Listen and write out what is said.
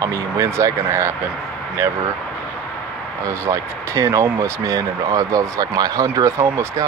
I mean, when's that gonna happen? Never. I was like 10 homeless men, and I was like my 100th homeless guy.